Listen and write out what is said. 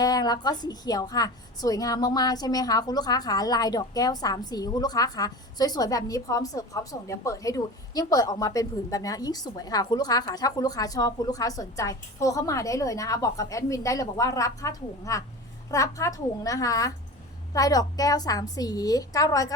งแล้วก็สีเขียวค่ะ สวยงามมากๆใช่ไหมคะคุณลูกค้าขาลายดอกแก้ว3สีคุณลูกค้าขาสวยๆแบบนี้พร้อมเสิร์ฟพร้อมส่งเดี๋ยวเปิดให้ดู ยิ่งเปิดออกมาเป็นผืนแบบนี้ยิ่งสวยค่ะ คุณลูกค้าขาถ้าคุณลูกค้าชอบคุณลูกค้าสนใจ โทรเข้ามาได้เลยนะคะ บอกกับแอดมินได้เลยบอกว่ารับผ้าถุงค่ะ รับผ้าถุงนะคะ ลายดอกแก้ว3สี